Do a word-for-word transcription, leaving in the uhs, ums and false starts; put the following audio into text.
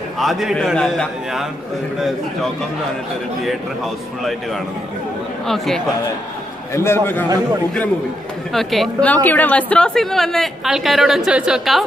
ആദ്യമായിട്ടാണ് ഞാൻ ഇവിടെ സ്റ്റോക്ക്ഹോമിൽ വന്നിട്ട് ഒരു theatre house full ആയിട്ട് കാണുന്നത്. ഓക്കെ. എല്ലാവരും പോയി കാണണം, ഉഗ്ര മൂവി. ഓക്കെ, നമുക്കിവിടെ വസ്ത്രോസിൽ നിന്ന് വന്ന ആൾക്കാരോടും ചോദിച്ചു നോക്കാം.